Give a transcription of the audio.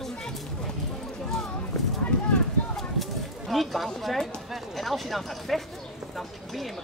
Niet bang te zijn. En als je dan gaat vechten, dan probeer je.